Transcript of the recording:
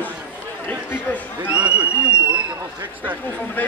Rick Piepers. Dit is wel goed. Dat was Rick sterk.